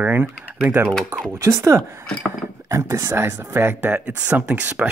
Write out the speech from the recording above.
I think that'll look cool. Just to emphasize the fact that it's something special.